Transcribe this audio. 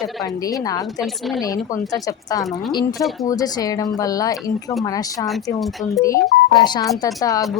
చెప్పండి. నాకు తెలిసింది నేను కొంత చెప్తాను. ఇంట్లో పూజ చేయడం వల్ల ఇంట్లో మనశ్శాంతి ఉంటుంది, ప్రశాంతత.